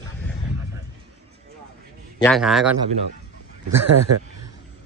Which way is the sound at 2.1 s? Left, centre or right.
Centre.